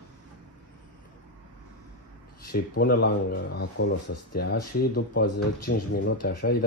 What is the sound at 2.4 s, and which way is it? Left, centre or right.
Speech, left.